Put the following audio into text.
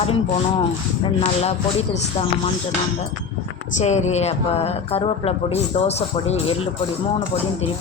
Foreign போகணும் 2 நாளில், பொடி திரிச்சு தாங்கம்மான்னு சொன்னாங்க. சரி, அப்போ கருவேப்பிலை பொடி, தோசை பொடி, எள் பொடி 3 பொடியும்.